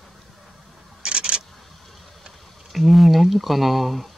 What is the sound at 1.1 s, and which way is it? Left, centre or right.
Camera, right.